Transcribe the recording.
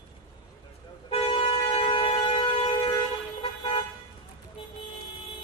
(no speech)